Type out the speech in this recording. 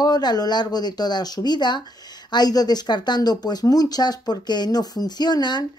A lo largo de toda su vida. Ha ido descartando pues muchas porque no funcionan.